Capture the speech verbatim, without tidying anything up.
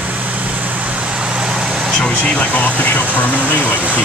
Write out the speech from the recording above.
So is he like off the show permanently? Like is he